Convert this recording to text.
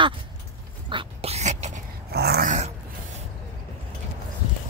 My back.